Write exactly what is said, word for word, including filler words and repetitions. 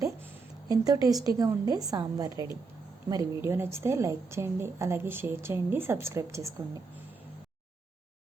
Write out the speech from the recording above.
ఎంతో టేస్టీగా ఉండే సాంబార్ రెడీ. మరి వీడియో నచ్చితే లైక్ చేయండి, అలాగే షేర్ చేయండి, సబ్స్క్రైబ్ చేసుకోండి.